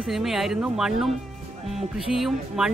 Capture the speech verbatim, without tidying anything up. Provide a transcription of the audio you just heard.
സിനിമയായിരുന്നു. മണ്ണും കൃഷിയും മണ്ണും.